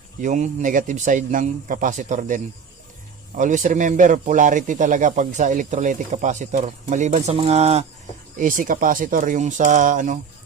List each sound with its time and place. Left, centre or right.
0.2 s speech: right